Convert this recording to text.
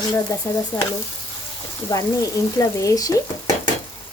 గసగసాలు ఇవన్నీ ఇంట్లో వేసి.